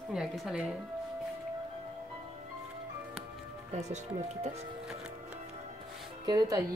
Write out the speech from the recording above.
Mira, aquí sale las dos marquitas. Qué detalle.